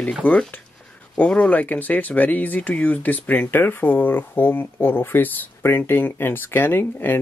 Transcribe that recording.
Really good. Overall, I can say it's very easy to use this printer for home or office printing and scanning, and